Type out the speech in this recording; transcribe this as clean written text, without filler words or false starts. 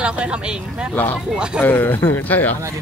เราเคยทำเองแม่ เหรอ ครัว เออ ใช่เหรอ?